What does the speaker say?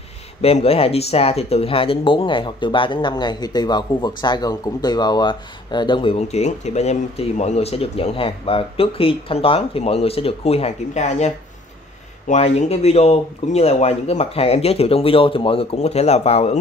Bên em gửi hàng đi xa thì từ 2 đến 4 ngày hoặc từ 3 đến 5 ngày, thì tùy vào khu vực xa gần, cũng tùy vào đơn vị vận chuyển. Thì bên em thì mọi người sẽ được nhận hàng, và trước khi thanh toán thì mọi người sẽ được khui hàng kiểm tra nha. Ngoài những cái video cũng như là ngoài những cái mặt hàng em giới thiệu trong video thì mọi người cũng có thể là vào ứng.